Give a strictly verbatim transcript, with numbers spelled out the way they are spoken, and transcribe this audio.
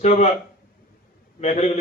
പ്രക്ഷോഭ മേഖലകളിൽ.